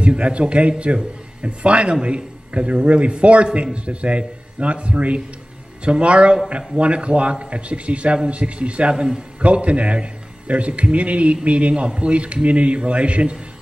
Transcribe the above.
You, that's okay too. And finally, because there are really four things to say, not three, tomorrow at 1 o'clock at 6767 Côte-des-Neiges, there's a community meeting on police community relations.